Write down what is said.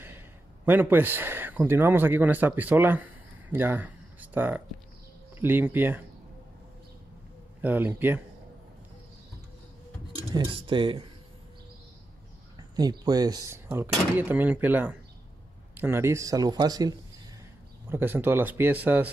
Bueno, pues continuamos aquí con esta pistola. Ya está limpia. Ya la limpié. Y pues a lo que sigue, también limpié la nariz, es algo fácil, porque hacen todas las piezas.